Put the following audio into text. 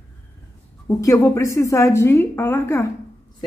O que eu vou precisar de alargar.